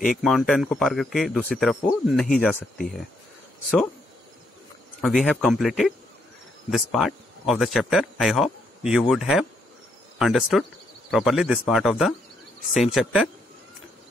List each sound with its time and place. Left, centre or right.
0.2 s speech: centre
5.0 s speech: centre